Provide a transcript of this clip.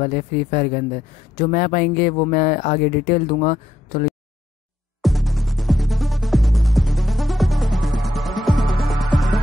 वाले free fire के अंदर। जो मैप आएंगे वो मैं आगे डिटेल दूंगा। चलो।